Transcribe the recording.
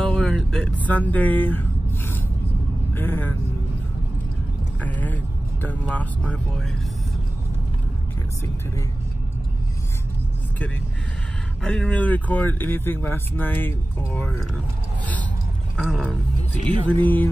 It's Sunday and I done lost my voice. Can't sing today. Just kidding. I didn't really record anything last night or the evening.